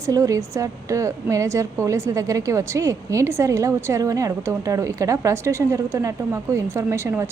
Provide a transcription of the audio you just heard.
Resort manager పోలీసుల దగ్గరికి వచ్చి ఏంటి సార్ ఇలా వచ్చారు అని అడుగుతూ ఉంటాడు. ఇక్కడ ప్రాస్టిట్యూషన్ జరుగుతున్నట్టు మాకు ఇన్ఫర్మేషన్.